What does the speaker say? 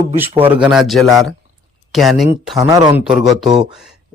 24 পরগনা জেলার ক্যানিং থানার অন্তর্গত।